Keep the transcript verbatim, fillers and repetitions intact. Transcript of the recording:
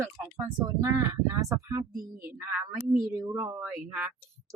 ส่วนของคอนโซลหน้านะสภาพดีนะคะไม่มีริ้วรอยนะคะ